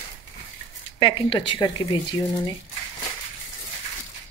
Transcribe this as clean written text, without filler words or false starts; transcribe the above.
Packing तो अच्छी करके भेजी उन्होंने।